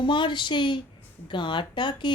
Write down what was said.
তোমার সেই গাঁটাকে।